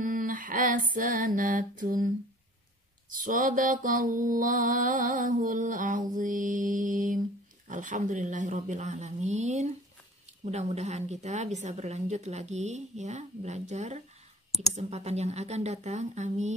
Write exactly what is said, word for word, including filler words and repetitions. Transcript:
Hasanatun. Shadaqallahul azim. Alhamdulillahirabbil alamin. Mudah-mudahan kita bisa berlanjut lagi ya belajar di kesempatan yang akan datang. Amin.